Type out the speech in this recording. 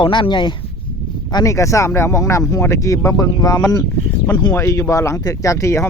นั่นใหญ่ อันนี้ก็ซ้ำแล้ว หม่องน้ำฮั่วตะกี้ มาเบิ่งว่ามันฮั่วอีกอยู่บ่ หลังจากที่เฮา